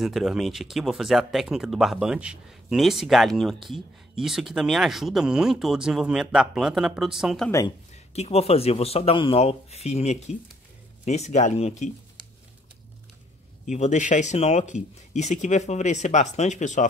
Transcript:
Anteriormente aqui, vou fazer a técnica do barbante nesse galinho aqui. E isso aqui também ajuda muito o desenvolvimento da planta na produção também. O que que eu vou fazer? Eu vou só dar um nó firme aqui, nesse galinho aqui. E vou deixar esse nó aqui. Isso aqui vai favorecer bastante, pessoal, a